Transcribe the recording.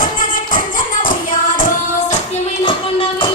కొండగట్టంజన్న ఉయ్యాలో. సత్యమైన కొండ.